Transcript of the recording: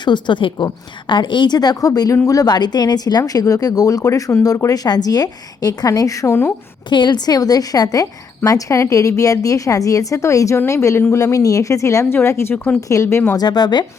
সুস্থ থেকো। আর এই যে দেখো বেলুনগুলো বাড়িতে এনেছিলাম, সেগুলোকে গোল করে সুন্দর করে সাজিয়ে এখানে সোনু খেলছে ওদের সাথে, মাঝখানে টেডি বিয়ার দিয়ে সাজিয়েছে। তো এই জন্যই বেলুনগুলো আমি নিয়ে এসেছিলাম যে ওরা কিছুক্ষণ খেলবে, মজা পাবে।